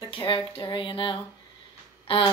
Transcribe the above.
The character, you know.